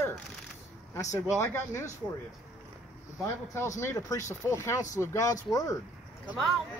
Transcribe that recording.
I said, well, I got news for you. The Bible tells me to preach the full counsel of God's Word. Come on.